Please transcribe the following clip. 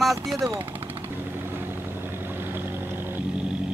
মাছ দিয়ে দেবো।